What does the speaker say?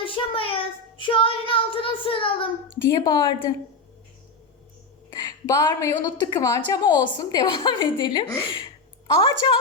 Ulaşamayız. Şu ağacın altına sığınalım. Diye bağırdı. Bağırmayı unuttu Kıvanç ama olsun, devam edelim. Ağaç.